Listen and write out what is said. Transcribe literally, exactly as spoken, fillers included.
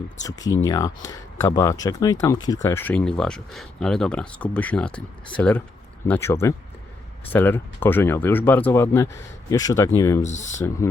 cukinia, kabaczek, no i tam kilka jeszcze innych warzyw. Ale dobra, skupmy się na tym. Seler naciowy, seler korzeniowy, już bardzo ładne. Jeszcze tak, nie wiem, z